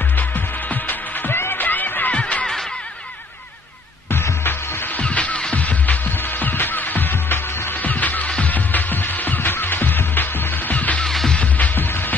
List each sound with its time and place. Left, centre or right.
0.2 s music: left
1.3 s music: left
2.1 s a sound: left
4.1 s music: left
5.0 s music: left
6.2 s music: left
7.8 s music: left
11.1 s music: centre
11.7 s music: left